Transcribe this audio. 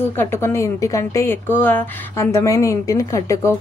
కట్టుకున్న ఇంటికంటే ఎక్కువ అందమైన ఇంటిని కట్టుకో.